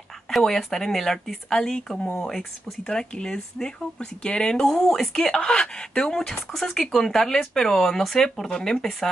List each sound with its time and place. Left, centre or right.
0.6 s speech: centre
8.5 s speech: centre